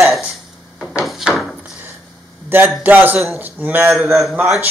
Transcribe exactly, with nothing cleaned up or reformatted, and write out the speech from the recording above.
That doesn't matter that much.